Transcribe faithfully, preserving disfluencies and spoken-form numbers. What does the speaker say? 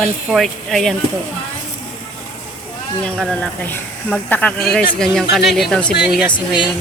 One fourth, ayan po. Ganyan kalalaki. Magtaka ka guys, ganyan kaliliit ang sibuyas ngayon.